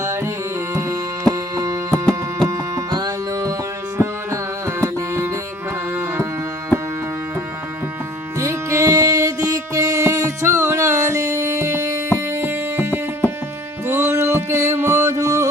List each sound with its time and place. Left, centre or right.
0.0 s tabla: right
0.7 s music: right
1.9 s music: centre
3.9 s music: right
5.9 s tabla: right
8.4 s music: right